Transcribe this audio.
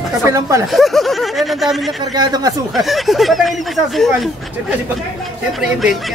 Kape lang pala. Kaya ang dami niyang kargadong asukal. Ba't ang hilig mo sa asukal? Siyempre, kasi pag, siyempre event,